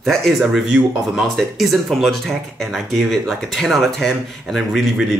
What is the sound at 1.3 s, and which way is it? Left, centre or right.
Speech, centre.